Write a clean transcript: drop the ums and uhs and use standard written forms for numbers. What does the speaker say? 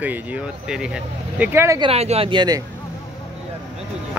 گئی جی، او تیری خیر۔ تے کیہڑے گرائیں چوں آندیاں نیں؟